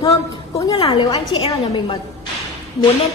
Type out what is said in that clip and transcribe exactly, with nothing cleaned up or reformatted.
Thơm. Cũng như là nếu anh chị em là nhà mình mà muốn lên.